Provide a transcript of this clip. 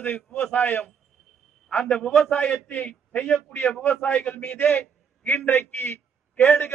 விவசாயம். அந்த விவசாயத்தை செய்யக்கூடிய விவசாயிகள் மீதே இன்றைக்கு கேடு.